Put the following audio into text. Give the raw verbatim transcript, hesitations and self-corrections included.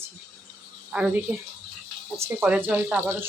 আর ওদিকে আজকে কলের জলটা আবারও।